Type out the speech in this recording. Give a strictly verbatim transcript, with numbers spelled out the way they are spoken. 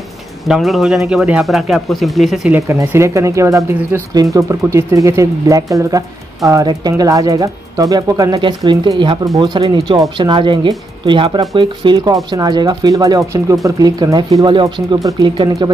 Download हो जाने के बाद यहाँ पर आके आपको सिंपली इसे सिलेक्ट करना है। सिलेक्ट करने के बाद आप देख सकते हो स्क्रीन के ऊपर कुछ इस तरीके से एक ब्लैक कलर का रेक्टेंगल आ जाएगा। तो अभी आपको करना क्या है, स्क्रीन के यहाँ पर बहुत सारे नीचे ऑप्शन आ जाएंगे। तो यहाँ पर आपको एक फिल का ऑप्शन आ जाएगा। फिल वाले ऑप्शन के ऊपर क्लिक करना है। फिल वाले ऑप्शन के ऊपर क्लिक करने के बाद।